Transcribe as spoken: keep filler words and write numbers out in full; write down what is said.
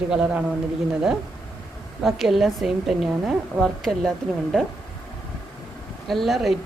കളറാണ് വന്നിരിക്കുന്നത്. ബാക്കിയെല്ലാം സെയിം തന്നെയാണ്. വർക്ക് എല്ലാത്തിനും ഉണ്ട്. എല്ലാ റേറ്റും.